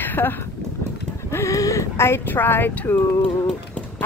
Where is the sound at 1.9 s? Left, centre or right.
Left.